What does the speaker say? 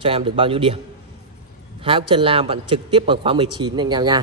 Cho em được bao nhiêu điểm. Hai ốc chân lam vặn trực tiếp bằng khóa 19 anh em nha.